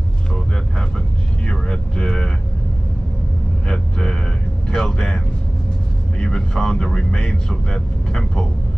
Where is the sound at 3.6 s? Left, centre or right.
Centre.